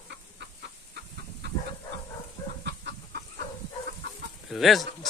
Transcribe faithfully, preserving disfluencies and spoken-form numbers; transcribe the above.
Beleza?